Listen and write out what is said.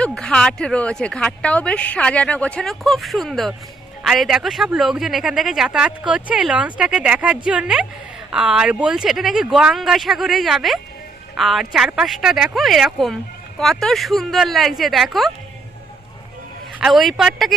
ঘাট রয়েছে, ঘাটটাও বেশ সাজানো গোছানো, খুব সুন্দর। আর এই দেখো সব লোকজন এখান থেকে যাতায়াত করছে এই লঞ্চটাকে দেখার জন্যে। আর বলছে এটা নাকি গঙ্গাসাগরে যাবে। আর চারপাশটা দেখো এরকম কত সুন্দর লাগছে দেখো। আর ওই পারটা।